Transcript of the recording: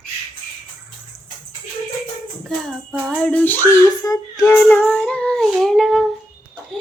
ಕಾಪಾಡು ಶ್ರೀ ಸತ್ಯನಾರಾಯಣ.